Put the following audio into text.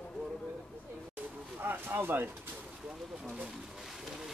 Al dayı.